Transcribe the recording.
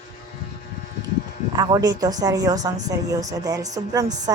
Ako dito, seryosong seryoso dahil sobrang